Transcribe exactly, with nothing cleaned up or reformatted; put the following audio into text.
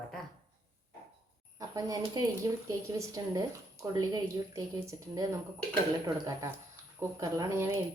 കേട്ടോ. അപ്പം ഞാൻ കഴുകി വൃത്തിയാക്കി വെച്ചിട്ടുണ്ട്. കൊള്ളി കഴുകി വൃത്തിയാക്കി വെച്ചിട്ടുണ്ട്. നമുക്ക് കുക്കറിലിട്ട് കൊടുക്കാം കേട്ടോ. കുക്കറിലാണ് ഞാൻ വേവിക്കുന്നത്.